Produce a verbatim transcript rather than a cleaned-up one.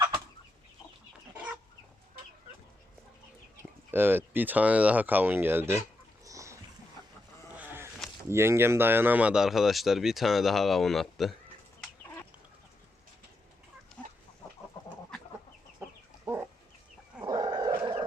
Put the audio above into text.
Evet, bir tane daha kavun geldi. Yengem dayanamadı arkadaşlar. Bir tane daha kavun attı.